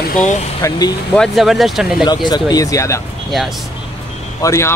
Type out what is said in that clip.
हमको ठंडी बहुत ज़बरदस्त ठंडी लगती है सकती है ज़्यादा। यस। और यहाँ।